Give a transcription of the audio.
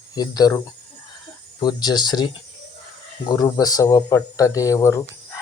ಇದ್ದರು. ಪೂಜ್ಯಶ್ರೀ ಗುರುಬಸವ ಪಟ್ಟದೇವರು.